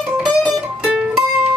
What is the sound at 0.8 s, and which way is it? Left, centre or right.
Music, centre.